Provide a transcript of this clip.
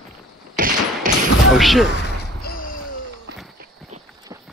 Oh shit!